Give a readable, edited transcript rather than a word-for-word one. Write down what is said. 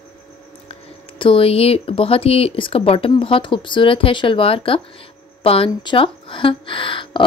तो ये बहुत ही, इसका बॉटम बहुत खूबसूरत है शलवार का, पांचा।